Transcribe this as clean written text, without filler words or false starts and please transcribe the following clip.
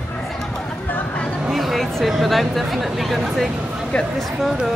He hates it, but I'm definitely gonna get this photo.